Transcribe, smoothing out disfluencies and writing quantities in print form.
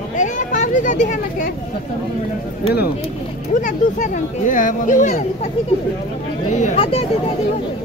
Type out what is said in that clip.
ये पावरी दे दी हमके। ये लो। वो ना दूसरा रंग के। ये है। ये कथी के? यही है। हाँ, दे दे दे दे।